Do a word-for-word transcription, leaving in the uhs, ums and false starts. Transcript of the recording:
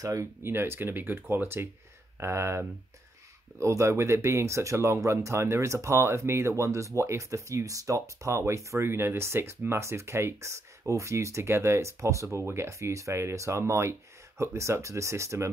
So, you know, it's gonna be good quality. Um, although with it being such a long run time, there is a part of me that wonders what if the fuse stops partway through. You know, there's six massive cakes all fused together. It's possible we'll get a fuse failure. So I might hook this up to the system and